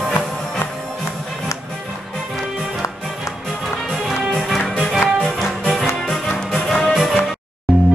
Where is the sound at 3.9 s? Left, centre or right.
Centre.